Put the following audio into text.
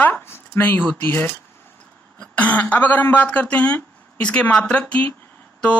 नहीं होती है। अब अगर हम बात करते हैं इसके मात्रक की, तो